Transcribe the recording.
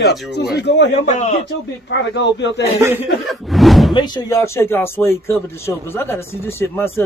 As soon as we go in here, I'm about to get your big pot of gold built ass. Make sure y'all check out Suede cover the show, because I gotta see this shit myself.